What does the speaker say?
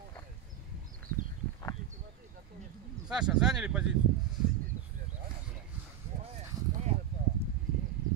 Саша, заняли позицию?